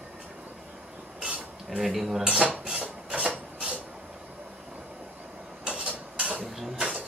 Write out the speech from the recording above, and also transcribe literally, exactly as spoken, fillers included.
Ready हो रहा है, देख रहे हैं ना।